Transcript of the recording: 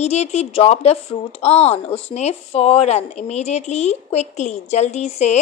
Immediately dropped a fruit on, उसने फ़ौरन, immediately, quickly, जल्दी से।